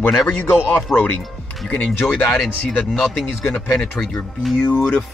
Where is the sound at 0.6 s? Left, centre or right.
Left.